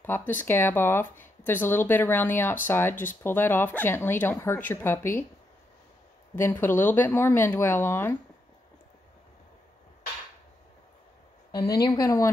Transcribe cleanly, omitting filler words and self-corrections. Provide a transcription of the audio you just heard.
Pop the scab off. If there's a little bit around the outside, just pull that off gently. Don't hurt your puppy. Then put a little bit more Mendwell on. And then you're going to want